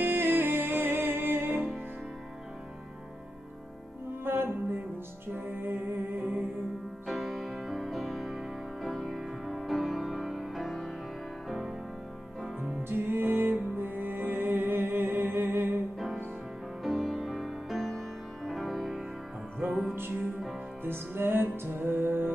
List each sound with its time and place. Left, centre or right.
0.0 s music: right
4.2 s music: right
5.6 s humming: right
7.1 s music: centre
12.8 s music: right
16.8 s music: centre
20.8 s music: right